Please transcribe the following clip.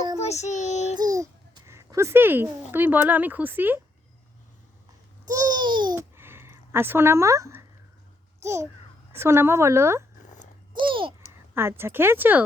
খুশি। খুশি? তুমি বলো আমি খুশি। আর সোনামা? সোনামা বলো। আচ্ছা, খেয়েছো?